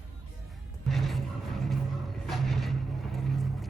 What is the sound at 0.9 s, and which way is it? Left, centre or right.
Music, centre.